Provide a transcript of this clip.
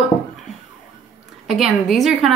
Again, these are kind